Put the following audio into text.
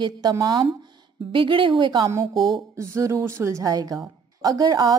ये तमाम बिगड़े हुए कामों को ज़रूर सुलझाएगा। अगर आप।